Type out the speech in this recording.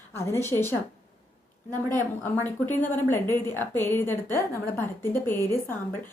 അതിനുശേഷം നമ്മുടെ മണിക്കുട്ടി എന്ന് പറഞ്ഞ ബ്ലഡ് എഴുതി ആ പേര് എഴുതിയെടുത്ത് നമ്മുടെ ഭരത്തിന്റെ പേര് സാമ്പിൾ.